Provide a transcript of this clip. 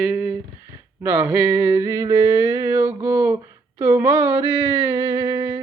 না হেরিলে ওগো তোমারে।